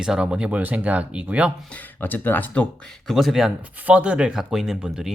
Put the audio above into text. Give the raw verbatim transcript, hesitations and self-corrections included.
기사로 한번 해볼 생각이고요. 어쨌든 아직도 그것에 대한 피드를 갖고 있는 분들이.